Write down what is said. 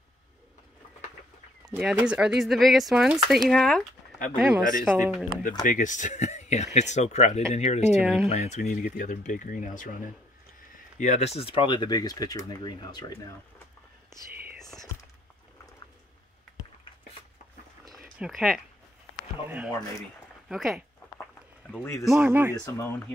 Yeah, are these the biggest ones that you have? I believe that is the biggest. Yeah, it's so crowded in here. There's too many plants. We need to get the other big greenhouse running. Yeah, this is probably the biggest picture in the greenhouse right now. Jeez. Okay. A couple more maybe. Okay. I believe this is Leah Simone here.